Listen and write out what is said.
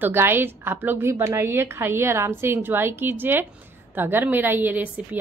तो गाइज आप लोग भी बनाइए, खाइए, आराम से इंजॉय कीजिए। तो अगर मेरा ये रेसिपी